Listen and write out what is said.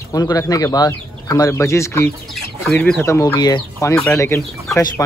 उनको रखने के बाद हमारे बजीज़ की फीड भी ख़त्म हो गई है, पानी पड़ा लेकिन फ्रेश पानी।